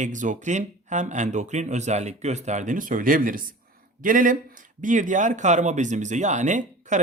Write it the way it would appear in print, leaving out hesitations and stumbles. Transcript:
Egzokrin hem endokrin özellik gösterdiğini söyleyebiliriz. Gelelim bir diğer karma bezimize, yani